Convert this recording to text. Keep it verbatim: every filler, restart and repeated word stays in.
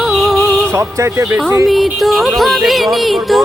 সবচাইতে বেশি আমি তো আমরা উদ্যোগ গ্রহণ ভাবিনি। করব।